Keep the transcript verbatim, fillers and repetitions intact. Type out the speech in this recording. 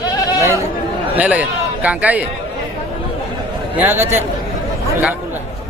नहीं लगे. कहाँ का ये? यहाँ का? का?